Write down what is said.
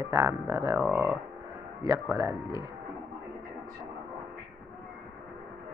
Tempere o gli acquerelli. Meno male che non siamo una coppia.